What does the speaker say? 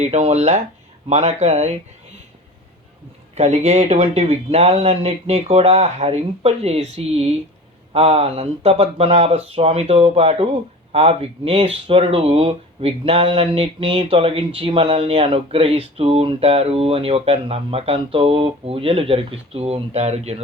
చేయటం వల్ల మనకు కలిగేటువంటి విఘ్నాలన్నింటినీ కూడా హరింపజేసి ఆ అనంత పద్మనాభ స్వామితో పాటు ఆ విఘ్నేశ్వరుడు విఘ్నాలన్నింటినీ తొలగించి మనల్ని అనుగ్రహిస్తూ ఉంటారు అని ఒక నమ్మకంతో పూజలు జరిపిస్తూ ఉంటారు జనులు.